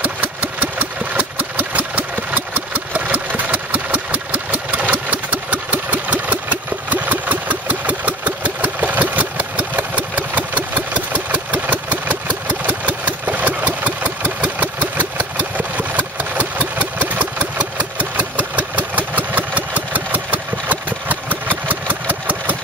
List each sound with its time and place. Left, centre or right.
0.2 s engine: right